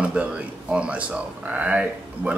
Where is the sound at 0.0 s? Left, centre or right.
Centre.